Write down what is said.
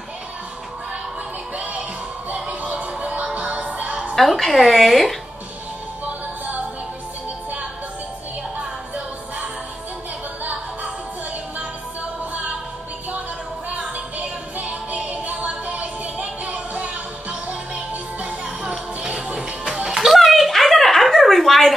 Okay. Like, I'm gonna rewind.